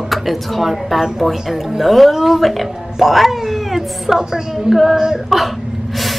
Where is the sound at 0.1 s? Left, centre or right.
Centre.